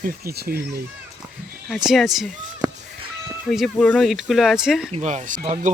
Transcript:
কিছুই নেই। আছে আছে, ওই যে পুরোনো ইটগুলো আছে। বাস, ভাগ্য।